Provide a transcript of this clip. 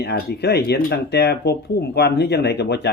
อาจสิเคยเห็นตั้งแต่ภพภูมิก่อนหรือจั่งใดก็บ่จัก